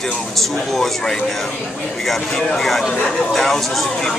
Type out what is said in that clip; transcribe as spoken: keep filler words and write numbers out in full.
Dealing with two wars right now. We got people, we got thousands of people.